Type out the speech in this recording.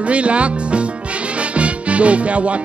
Relax. Don't care what.